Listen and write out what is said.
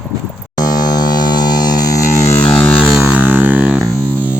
(no speech)